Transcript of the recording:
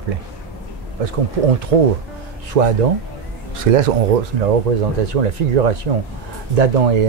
Parce qu'on trouve soit Adam, parce que là, la représentation, la figuration d'Adam et